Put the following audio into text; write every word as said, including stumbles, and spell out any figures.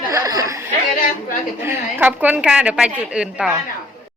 ขอบคุณค่ะ เดี๋ยวไปจุดอื่นต่อ